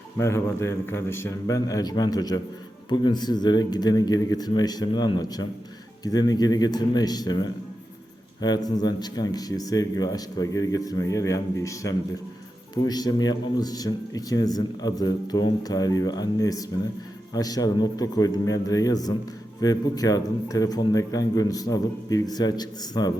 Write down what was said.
Merhaba değerli kardeşlerim, ben Ercüment Hoca. Bugün sizlere gideni geri getirme işlemini anlatacağım. Gideni geri getirme işlemi, hayatınızdan çıkan kişiyi sevgi ve aşkla geri getirmeye yarayan bir işlemdir. Bu işlemi yapmamız için ikinizin adı, doğum tarihi ve anne ismini aşağıda nokta koyduğum yerlere yazın ve bu kağıdın telefonun ekran görüntüsünü alıp bilgisayar çıktısını alın.